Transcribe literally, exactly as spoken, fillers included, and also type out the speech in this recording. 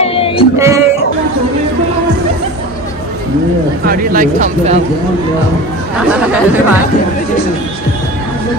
Hey. How do you like Tom Felt?